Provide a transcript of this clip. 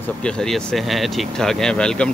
सबके खैरियत से हैं, ठीक ठाक हैं। Welcome.